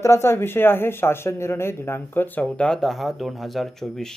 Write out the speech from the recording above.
पत्राचा विषय आहे शासन निर्णय दिनांक 14/10/2024.